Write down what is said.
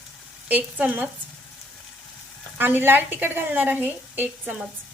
1 चमच आणि लाल तिखट घालणार आहे 1 चमच.